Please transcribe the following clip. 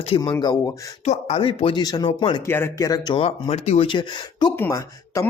નથી મંગાવવો. તો આવી પોઝિશનો પણ ક્યારેક ક્યારેક જોવા મળતી હોય છે. ટૂંકમાં.